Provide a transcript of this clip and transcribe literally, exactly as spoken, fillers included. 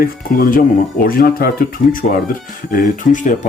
Kullanacağım ama orijinal tarifte turunç vardır. E, turunç da yapar.